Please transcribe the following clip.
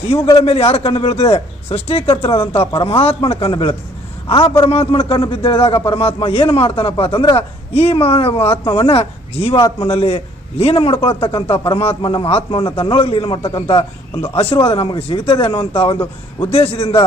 ಇವುಗಳ ಮೇಲೆ ಯಾರ ಕಣ್ಣು ಬೀಳ್ತದೆ? ಸೃಷ್ಟಿಕರ್ತನಾದಂಥ ಪರಮಾತ್ಮನ ಕಣ್ಣು ಬೀಳುತ್ತದೆ. ಆ ಪರಮಾತ್ಮನ ಕಣ್ಣು ಬಿದ್ದಾಗ ಪರಮಾತ್ಮ ಏನು ಮಾಡ್ತಾನಪ್ಪ ಅಂತಂದ್ರೆ, ಈ ಮಾನವ ಆತ್ಮವನ್ನು ಜೀವಾತ್ಮನಲ್ಲಿ ಲೀನ ಮಾಡ್ಕೊಳತಕ್ಕಂಥ ಪರಮಾತ್ಮ ನಮ್ಮ ಆತ್ಮವನ್ನು ತನ್ನೊಳಗೆ ಲೀನ ಮಾಡ್ತಕ್ಕಂಥ ಒಂದು ಆಶೀರ್ವಾದ ನಮಗೆ ಸಿಗ್ತದೆ ಅನ್ನುವಂಥ ಒಂದು ಉದ್ದೇಶದಿಂದ.